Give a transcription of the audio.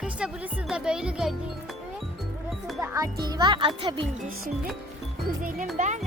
Arkadaşlar, burası da böyle gördüğünüz gibi. Burası da at yeri var. Ata bineceğiz şimdi. Kuzenim ben.